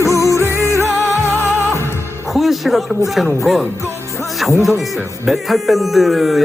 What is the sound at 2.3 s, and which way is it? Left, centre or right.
Speech, centre.